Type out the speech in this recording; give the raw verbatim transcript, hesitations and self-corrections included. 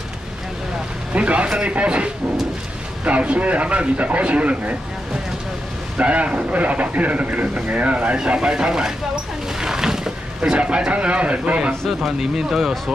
你共我转去补习，老师的蛤仔二十块收两个。来啊，我老婆给两个就两个啊，来小白仓来。欸，小白仓还有很多吗？社团里面都有所。